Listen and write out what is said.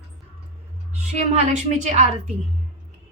श्री महालक्ष्मीची आरती.